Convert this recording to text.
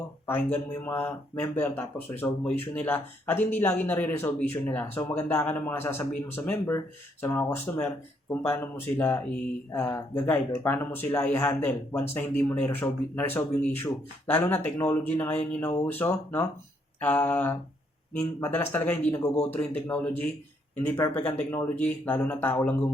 Pakinggan mo yung mga member, tapos resolve mo issue nila, at hindi lagi nare-resolve issue nila. So maganda ka ng mga sasabihin mo sa member, sa mga customer, kung paano mo sila i-guide or paano mo sila i-handle once na hindi mo na-resolve yung issue. Lalo na technology na ngayon yung nauuso, no? Madalas talaga hindi nag-go through yung technology, hindi perfect ang technology, lalo na tao lang.